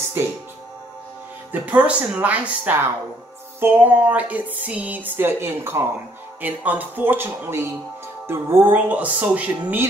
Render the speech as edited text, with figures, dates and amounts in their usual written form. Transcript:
Mistake. The person's lifestyle far exceeds their income, and unfortunately, the world of social media.